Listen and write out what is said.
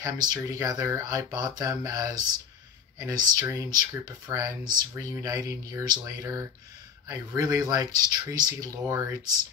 Chemistry together. I bought them as an estranged group of friends reuniting years later. I really liked Traci Lords.